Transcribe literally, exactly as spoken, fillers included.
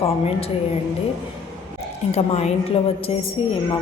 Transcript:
Comment చేయండి. ఇంకా మా ఇంట్లో వచ్చేసి మా.